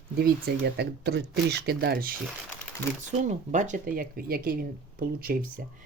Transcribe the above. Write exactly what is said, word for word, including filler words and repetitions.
Дивіться, я так трішки далі відсуну. Бачите, як, який він получився.